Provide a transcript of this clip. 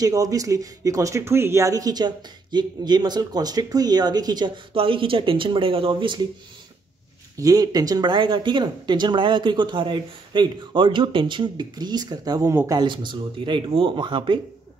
Obviously ये constrict हुई, ये आगे खींचा, ये मसल कॉन्स्ट्रिक्ट हुई, ये आगे खींचा, तो आगे खींचा, टेंशन बढ़ेगा, तो ऑब्वियसली ये टेंशन बढ़ाएगा, ठीक है ना, टेंशन बढ़ाएगा क्रिकोथायराइड, राइट। और जो टेंशन डिक्रीज करता है वो वोकैलिस मसल होती है, राइट, वो वहाँ पे।